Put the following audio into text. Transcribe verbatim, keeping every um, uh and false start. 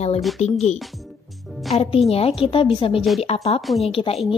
Lebih tinggi. Artinya, kita bisa menjadi apapun yang kita inginkan.